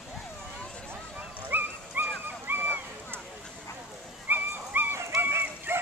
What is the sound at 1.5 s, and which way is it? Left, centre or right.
Dog, right.